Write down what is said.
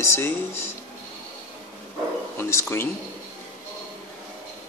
This is on the screen.